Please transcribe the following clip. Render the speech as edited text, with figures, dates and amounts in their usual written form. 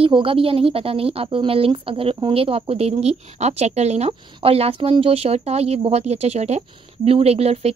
होगा भी या नहीं पता नहीं, आप मैं लिंक्स अगर होंगे तो आपको दे दूँगी, आप चेक कर लेना। और लास्ट वन जो शर्ट था ये बहुत ही अच्छा शर्ट है, blue regular fit.